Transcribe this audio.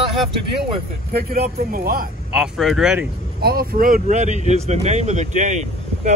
Not have to deal with it. Pick it up from the lot. Off-road ready. Off-road ready is the name of the game. Now,